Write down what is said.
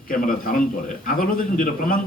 Camera ধারণ করে, আদালতে কিন্তু এটা প্রমাণ।